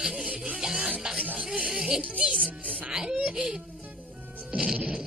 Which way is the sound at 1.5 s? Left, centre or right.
Right.